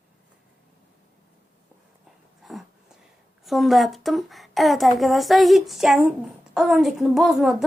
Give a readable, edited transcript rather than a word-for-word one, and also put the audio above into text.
Sonunda yaptım. Evet arkadaşlar, hiç yani az öncekini bozmadım.